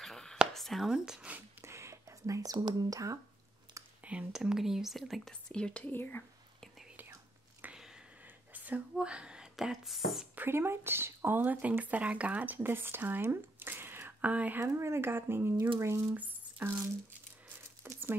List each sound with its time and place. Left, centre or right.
0.0 s whispering: centre
0.6 s speech: centre
1.6 s whispering: right
4.0 s speech: centre
5.5 s speech: centre
5.9 s speech: left
7.7 s a sound: centre
8.5 s a sound: right
8.9 s speech: centre
10.3 s speech: right
14.2 s speech: right
14.7 s speech: right
17.8 s crumpling: right